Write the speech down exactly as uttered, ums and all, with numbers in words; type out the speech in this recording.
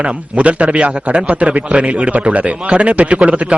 முதல் தடவையாக கடன் பத்திர விற்பனையில் ஈடுபட்டுள்ளது. கடனை பெற்றுக் கொள்வதற்கான.